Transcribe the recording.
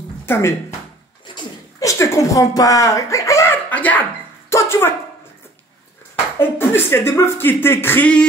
Putain, mais je te comprends pas. Regarde, regarde. Toi, tu vois. En plus, il y a des meufs qui t'écrivent.